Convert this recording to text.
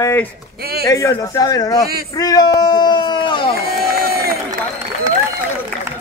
Ellos lo saben o no. ¡Ruido!